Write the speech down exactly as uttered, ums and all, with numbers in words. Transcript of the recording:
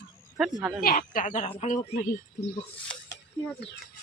ভালো না। একটা দাঁড়া, ভালো হোক নাই কিনবো, ঠিক আছে।